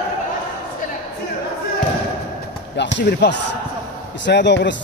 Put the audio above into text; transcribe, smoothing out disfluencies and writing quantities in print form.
Yaxşı bir pas. İsa'ya doğru.